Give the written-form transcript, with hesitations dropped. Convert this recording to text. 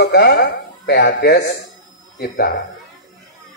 Ke PADes kita.